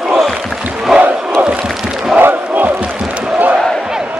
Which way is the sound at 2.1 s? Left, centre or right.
Right.